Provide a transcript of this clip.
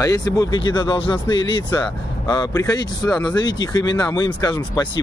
А если будут какие-то должностные лица, приходите сюда, назовите их имена, мы им скажем спасибо.